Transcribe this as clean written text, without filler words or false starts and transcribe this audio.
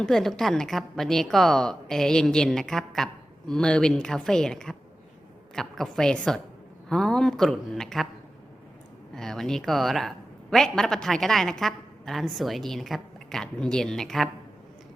เพื่อนๆทุกท่านนะครับ วันนี้ก็เย็นๆนะครับกับเมอร์วินคาเฟ่นะครับ กับกาแฟสดหอมกรุ่นนะครับ วันนี้ก็ แวะมารับประทานก็ได้นะครับ ร้านสวยดีนะครับ อากาศเย็นๆนะครับ